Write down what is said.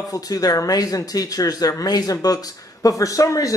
Helpful to their amazing teachers, their amazing books. But for some reason,